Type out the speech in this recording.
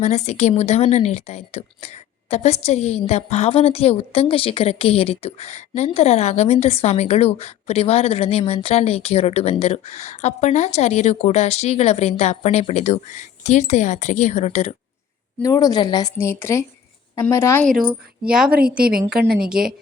ಮನಸ್ಸಿಗೆ ಮುದವನ್ನು ನೀಡ್ತಾ ಇತ್ತು. ತಪಶ್ಚರ್ಯೆಯಿಂದ ಪಾವನತೆಯ ಉತ್ತುಂಗ ಶಿಖರಕ್ಕೆ ಏರಿತು. ನಂತರ ರಾಘವೇಂದ್ರ ಸ್ವಾಮಿಗಳು ಪರಿವಾರದೊಡನೆ ಮಂತ್ರಾಲಯಕ್ಕೆ ಹೊರಟು ಬಂದರು. ಅಪ್ಪಣ್ಣಾಚಾರ್ಯರು ಕೂಡ ಶ್ರೀಗಳವರಿಂದ ಅಪ್ಪಣೆ ಪಡೆದು ತೀರ್ಥಯಾತ್ರೆಗೆ ಹೊರಟರು. ನೋಡಿದ್ರಲ್ಲ ಸ್ನೇಹಿತರೆ, ನಮ್ಮ ರಾಯರು ಯಾವ ರೀತಿ ವೆಂಕಣ್ಣನಿಗೆ.